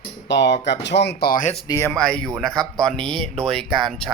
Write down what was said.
ต่อกับช่องต่อ HDMI อยู่นะครับ ตอนนี้โดยการใช้